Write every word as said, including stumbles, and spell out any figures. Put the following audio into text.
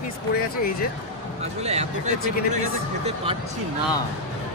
Piece পড়ে আছে, এই যে আসলে এতটাই চিকেনের পিস খেতে পারছি না।